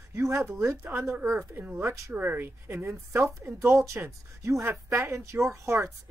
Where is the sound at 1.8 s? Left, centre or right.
Right.